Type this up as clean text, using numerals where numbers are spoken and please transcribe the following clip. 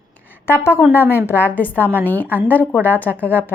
తప్పకుండా మేము ప్రార్థిస్తామని అందరూ కూడా చక్కగా.